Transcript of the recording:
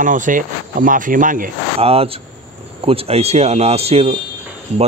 से माफ़ी मांगे। आज कुछ ऐसे अनासिर।